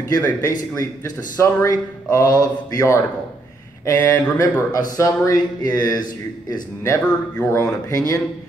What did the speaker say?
Give a basically just a summary of the article. And remember, a summary is never your own opinion.